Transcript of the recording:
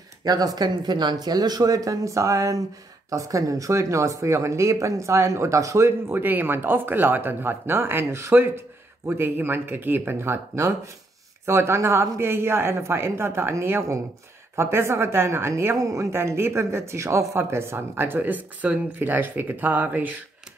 Ja, das können finanzielle Schulden sein, das können Schulden aus früheren Leben sein oder Schulden, wo dir jemand aufgeladen hat, ne? Eine Schuld, wo dir jemand gegeben hat, ne? So, dann haben wir hier eine veränderte Ernährung. Verbessere deine Ernährung und dein Leben wird sich auch verbessern. Also ist gesund, vielleicht vegetarisch.